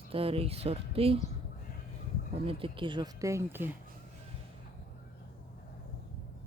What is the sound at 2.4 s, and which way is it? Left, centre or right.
Speech, right.